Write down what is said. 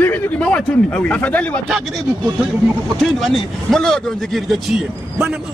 Iwinjo gima wacho ni? Afadhali wathagre mkokoteni ni moloyo donjo gir jachien. Bana.